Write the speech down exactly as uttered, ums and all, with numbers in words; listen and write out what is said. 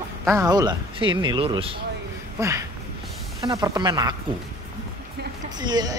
Tahu lah, sini lurus. Wah, kan apartemen aku. Iya.